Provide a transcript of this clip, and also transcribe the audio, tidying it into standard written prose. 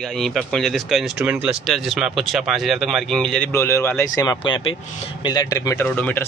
यहीं पे आपको मिल जाती है इसका इंस्ट्रूमेंट क्लस्टर, जिसमें आपको 6-5 हज़ार तक मार्किंग मिल जाती है। बोलेरो वाला ही सेम आपको यहाँ पे मिलता है। Trip meter, odometer.